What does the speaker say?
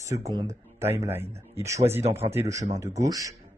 Seconde timeline. Il choisit d'emprunter le chemin de gauche.